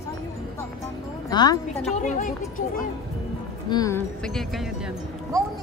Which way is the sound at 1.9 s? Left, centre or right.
Left.